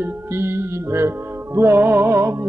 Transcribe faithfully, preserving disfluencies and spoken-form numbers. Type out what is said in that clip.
Tine, Doamne.